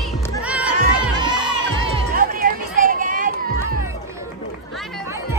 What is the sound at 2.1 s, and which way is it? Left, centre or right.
Music, centre.